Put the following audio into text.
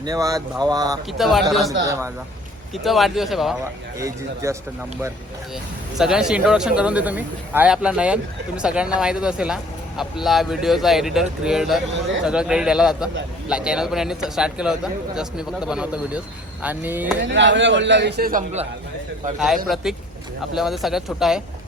धन्यवाद भावा. किती वाढदिवस? मित्र आहे माझा. किती वाढदिवस आहे भावा? Age is just number. सगळ्यांशी इंट्रोडक्शन करून देतो मी. आहे आपला नयन, तुम्ही सगळ्यांना माहीतच असेल हा. आपला व्हिडिओचा एडिटर, क्रिएटर, सगळं क्रेडिट याला जातं. चॅनल पण यांनी स्टार्ट केलं होतं. जस्ट मी फक्त बनवतो व्हिडिओज. आणि बोलला विषय संपला. आहे प्रतीक, आपल्यामध्ये सगळ्यात छोटा आहे.